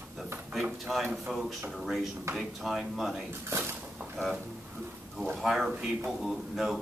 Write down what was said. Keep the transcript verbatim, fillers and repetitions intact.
The big-time folks that are raising big-time money, uh, who, who will hire people who know.